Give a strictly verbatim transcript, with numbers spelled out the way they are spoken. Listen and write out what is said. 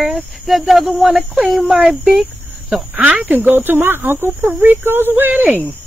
That doesn't want to clean my beak so I can go to my Uncle Perico's wedding.